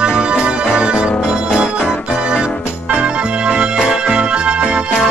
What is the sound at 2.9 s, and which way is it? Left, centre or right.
Music, right.